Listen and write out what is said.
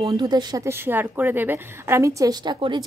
বন্ধুদের সাথে শেয়ার করে দেবে। আর আমি চেষ্টা করি।